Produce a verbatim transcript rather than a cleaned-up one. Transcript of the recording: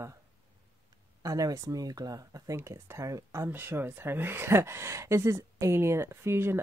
I know it's Mugler. I think it's Terry. I'm sure it's Thierry Mugler. This is Alien Fusion.